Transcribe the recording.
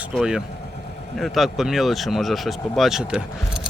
Стоїть. Ну і так по мелочі, може, щось побачити.